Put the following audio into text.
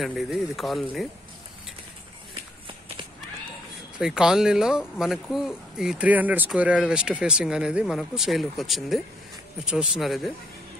అండి. ఇది colony. So ఈ కాలనీలో మనకు ఈ 300 square yard west facing అనేది మనకు సేల్కి వచ్చింది. మీరు చూస్తున్నారు ఇది.